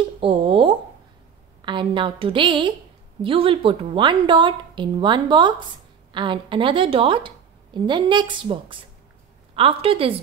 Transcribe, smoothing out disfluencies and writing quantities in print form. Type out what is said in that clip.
O. And now today you will put one dot in one box and another dot in the next box. After this